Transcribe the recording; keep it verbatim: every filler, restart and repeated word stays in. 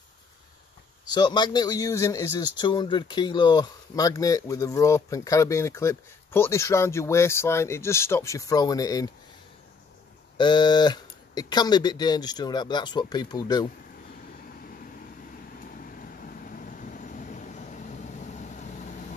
So magnet we're using is this two hundred kilo magnet with a rope and carabiner clip. Put this round your waistline, it just stops you throwing it in. Uh, it can be a bit dangerous doing that, but that's what people do.